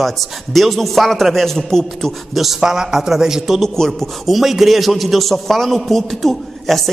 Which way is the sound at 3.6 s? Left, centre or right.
Centre.